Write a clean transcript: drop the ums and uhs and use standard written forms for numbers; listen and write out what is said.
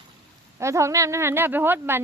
เออ ถอกน้ำนะหั้นแล้วไปหดบัด